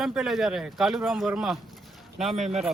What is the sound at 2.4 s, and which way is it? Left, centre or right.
Speech, right.